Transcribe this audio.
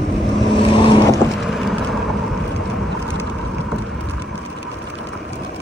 (no speech)